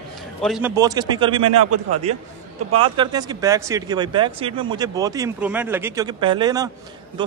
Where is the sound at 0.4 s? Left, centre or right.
Centre.